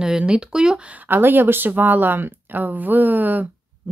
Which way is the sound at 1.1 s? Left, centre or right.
Right.